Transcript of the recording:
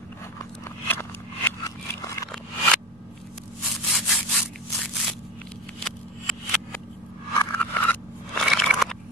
(no speech)